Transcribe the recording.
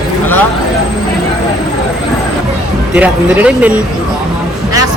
Hello.